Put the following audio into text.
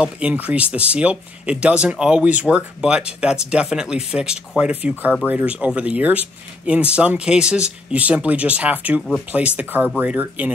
Increase the seal. It doesn't always work, but that's definitely fixed quite a few carburetors over the years. In some cases, you simply just have to replace the carburetor in